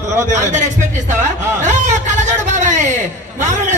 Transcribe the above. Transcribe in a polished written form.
అంత రెస్పెక్ట్ ఇస్తావా? కళ్ళజోడు బాబాయ్ మామూలుగా.